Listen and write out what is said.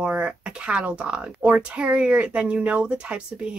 or a cattle dog or terrier, then you know the types of behavior.